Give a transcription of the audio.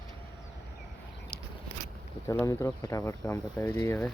તો ચલો મિત્રો, ફટાફટ કામ પતાવી દઈએ હવે.